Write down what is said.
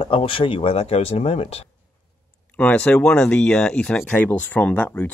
I will show you where that goes in a moment. Right, so one of the Ethernet cables from that router